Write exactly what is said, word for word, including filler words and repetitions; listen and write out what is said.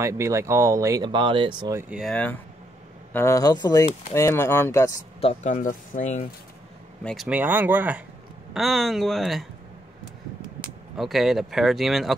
Might be like all late about it, so yeah. Uh, hopefully, and my arm got stuck on the thing. Makes me angry. Angry. Okay, the Parademon.